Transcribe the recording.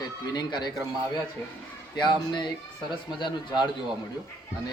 Twinning કાર્યક્રમમાં આવ્યા છે, ત્યાં અમને એક સરસ મજાનું ઝાડ જોવા મળ્યું અને.